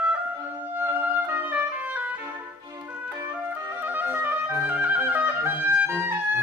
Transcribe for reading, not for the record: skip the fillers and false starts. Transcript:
(no speech)